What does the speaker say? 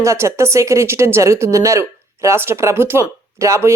చెత్త సేకరించడం జరుగుతుందన్నారు. రాష్ట్ర ప్రభుత్వం రాబోయే